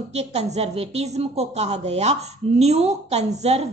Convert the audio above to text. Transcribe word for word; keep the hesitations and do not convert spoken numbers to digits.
के कंजर्वेटिज्म को कहा गया न्यू कंजर्व।